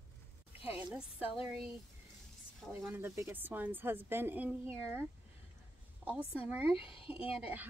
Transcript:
Okay, this celery is probably one of the biggest ones, has been in here all summer, and it